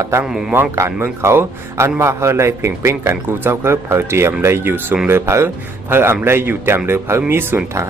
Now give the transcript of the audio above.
တၢင်းမုင်ႈမွင်းၵၢၼ်မိူင်းၶဝ် ဢၼ်ဝႃႈႁႂ်ႈလႆႈၽဵင်ႇပဵင်းၵၼ်ၵူႈၸၢဝ်းၶိူဝ်း ၽႂ်တေဢမ်ႇလႆႈယူႇသုင်လိူဝ်ၽႂ် ၽႂ်ဢမ်ႇလႆႈယူႇတႅမ်ႇလိူဝ်ၽႂ် မီးသုၼ်ႇထၢင်ႇ